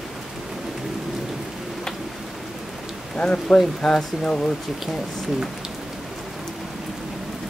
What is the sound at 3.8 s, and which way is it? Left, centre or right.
Speech, centre.